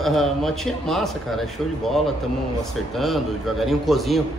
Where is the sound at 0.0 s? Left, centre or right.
Centre.